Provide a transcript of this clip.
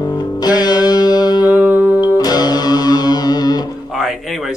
All right, anyways.